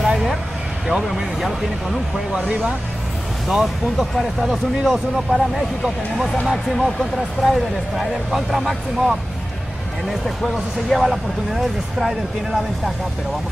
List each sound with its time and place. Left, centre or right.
0.1 s vehicle: centre
1.0 s speech: centre
2.3 s speech: right
3.4 s speech: centre